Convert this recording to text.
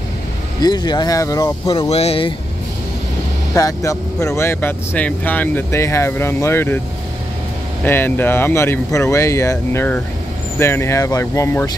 Usually I have it all put away, packed up and put away about the same time that they have it unloaded. And I'm not even put away yet, and they only have like one more